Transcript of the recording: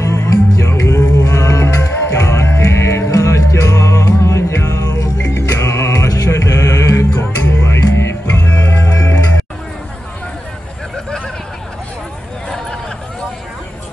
Cov ua, cov tes los cov yau, cov sawv daws koom ua ib pawg.